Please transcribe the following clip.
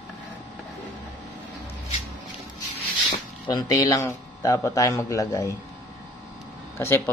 Konti lang dapat tayo maglagay. Kasi pag